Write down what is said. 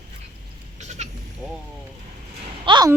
Oh.